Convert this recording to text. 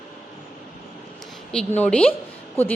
ಈಗ ನೋಡಿ.